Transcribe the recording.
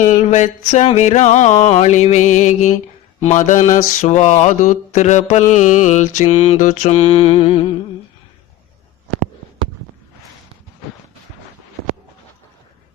వెచ్చ విరాళివేగి మదన స్వాదుత్రపల్ చిందుచున్.